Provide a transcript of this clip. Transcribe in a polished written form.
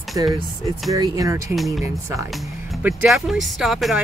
It's very entertaining inside. But definitely stop at